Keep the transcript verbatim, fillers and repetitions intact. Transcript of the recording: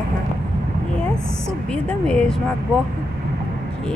E é subida mesmo. Agora que